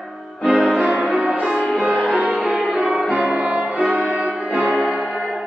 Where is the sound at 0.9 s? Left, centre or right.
Right.